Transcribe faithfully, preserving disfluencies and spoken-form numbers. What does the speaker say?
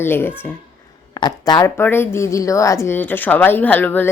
লেগেছে। আর তারপরে দিয়ে দিল আজকে যেটা সবাই ভালো বলে।